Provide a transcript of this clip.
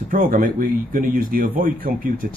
To program it, we're going to use the Ovoid Computer